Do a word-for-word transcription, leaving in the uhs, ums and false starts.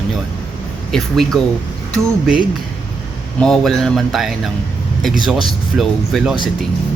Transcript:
Yun. If we go too big, mawawala naman tayo ng exhaust flow velocity.